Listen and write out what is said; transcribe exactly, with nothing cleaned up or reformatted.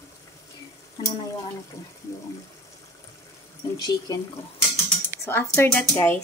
Ano na yung ano ko, yung, yung chicken ko. So, after that, guys,